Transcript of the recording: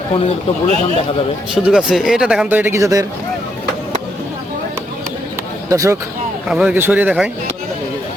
ফোনে তো বলেছেন, দেখা যাবে। সুযোগ আছে। এটা দেখান তো, এটা কি জাতের? দর্শক, আপনাদেরকে সরিয়ে দেখাই।